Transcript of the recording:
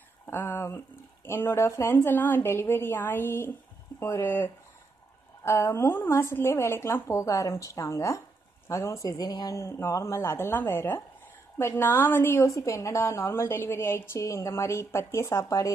என்னோடய ஃப்ரெண்ட்ஸ் எல்லாம் டெலிவரி ஆகி ஒரு 3 மாதத்துலேயே வேலைக்கெலாம் போக ஆரம்பிச்சிட்டாங்க. அதுவும் சிசேரியன், நார்மல் அதெல்லாம் வேறு. பட் நான் வந்து யோசிப்பேன், என்னடா நார்மல் டெலிவரி ஆயிடுச்சு, இந்த மாதிரி பத்திய சாப்பாடு.